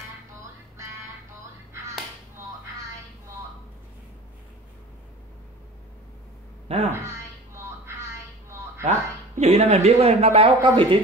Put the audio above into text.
Thấy không? Đó, ví dụ như mình biết nó báo có vị trí.